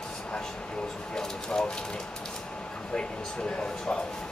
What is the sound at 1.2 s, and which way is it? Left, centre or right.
Speech, centre.